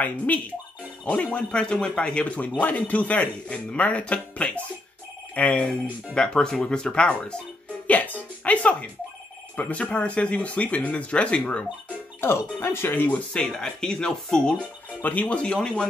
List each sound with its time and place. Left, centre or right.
1.0 s speech: left
7.8 s music: left
9.6 s speech: left
12.2 s speech: left
13.3 s speech: centre
15.0 s speech: left; by 15.9 s centre